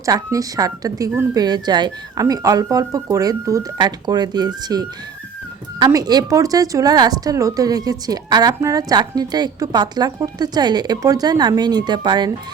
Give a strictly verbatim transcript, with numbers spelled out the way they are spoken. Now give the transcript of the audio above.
চাটনির স্বাদটা দ্বিগুণ বেড়ে যায়। আমি অল্প অল্প করে দুধ অ্যাড করে দিয়েছি। আমি এ পর্যায়ে চুলার আঁচটা লোতে রেখেছি, আর আপনারা চাটনিটা একটু পাতলা করতে চাইলে এ পর্যায়ে নামিয়ে নিতে পারেন।